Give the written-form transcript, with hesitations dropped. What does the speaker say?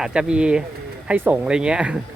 อาจจะมีให้ส่งอะไรเงี้ย